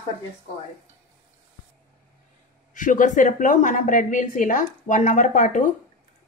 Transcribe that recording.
చేసుకోవాలి. షుగర్ సిరప్లో మన bread wheels ఇలా 1 అవర్ పాటు.